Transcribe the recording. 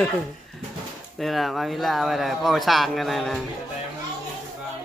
Anai nè, Mami La wai anai, pô sang anai nè.